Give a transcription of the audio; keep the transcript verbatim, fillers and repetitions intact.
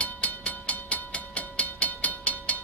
(no speech)